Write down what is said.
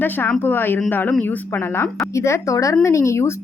ஷாம்புவாக இருந்தாலும் யூஸ் பண்ணலாம். இதை தொடர்ந்து நீங்கள் யூஸ்